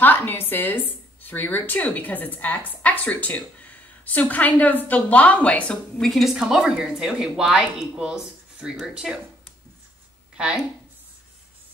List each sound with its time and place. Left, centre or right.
0.0 s speech: left
5.9 s a woman's voice: centre
6.3 s speech: centre
10.3 s a woman's voice: centre